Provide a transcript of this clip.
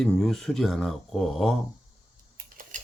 뮤 수리 하나 없고.